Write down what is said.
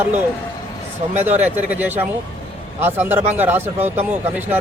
సమ్మె ద్వారా హెచ్చరిక చేశాము. ఆ సందర్భంగా రాష్ట్ర ప్రభుత్వము కమిషనర్.